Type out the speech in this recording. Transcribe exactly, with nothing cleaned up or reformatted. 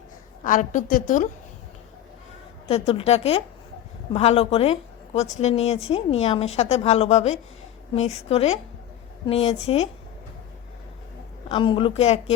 আর একটু তেঁতুল, তেঁতুলটাকে ভালো করে কচলে নিয়েছি, নিয়ে আমের সাথে ভালোভাবে মিক্স করে নিয়েছি। আমগুলোকে একে।